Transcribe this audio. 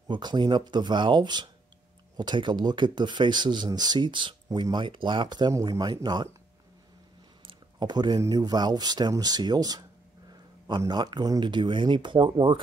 We'll clean up the valves. We'll take a look at the faces and seats. We might lap them, we might not. I'll put in new valve stem seals. I'm not going to do any port work.